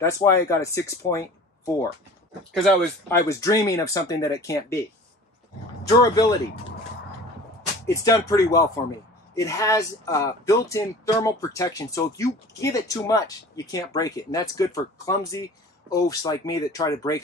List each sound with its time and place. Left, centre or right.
0.0 s speech: centre
3.1 s speech: centre
5.9 s speech: centre
7.8 s speech: centre